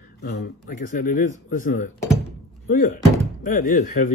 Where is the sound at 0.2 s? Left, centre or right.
Left.